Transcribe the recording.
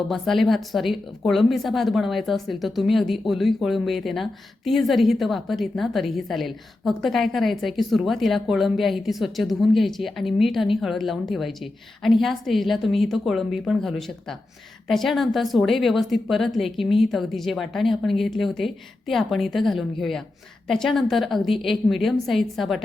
मसाले भात, सॉरी, कोळंबीचा भात बनवायचा असेल तर तुम्ही अगदी ओली कोळंबी येते ना, ती जरी इथं वापरलीत ना तरीही चालेल. फक्त काय करायचं आहे की सुरुवातीला कोळंबी आहे ती स्वच्छ धुवून घ्यायची आणि मीठ आणि हळद लावून ठेवायची आणि ह्या स्टेजला तुम्ही इथं कोळंबी पण घालू शकता. त्याच्यानंतर सोडे व्यवस्थित परतले की मी इथं अगदी जे वाटाणे आपण घेतले होते ते आपण इथं घालून घेऊया. त्याच्यानंतर अगदी एक मीडियम साईजचा बटाटा.